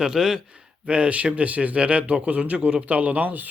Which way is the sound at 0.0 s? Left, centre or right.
Centre.